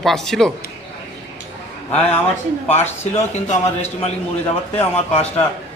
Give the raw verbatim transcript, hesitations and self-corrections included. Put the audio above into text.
Pass ছিল? হ্যাঁ, আমার পাস ছিল, কিন্তু আমার রেজিস্ট্রি মালিক মরে যাওয়াতে আমার পাসটা।